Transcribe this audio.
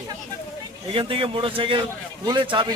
এখান থেকে মোটরসাইকেল খুলে চাবি।